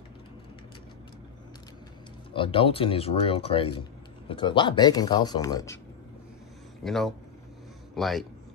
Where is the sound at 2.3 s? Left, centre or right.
Centre.